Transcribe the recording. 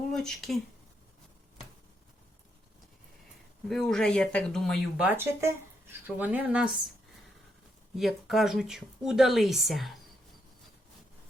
Булочки. Ви вже, я так думаю, бачите, що вони в нас, як кажуть, удалися.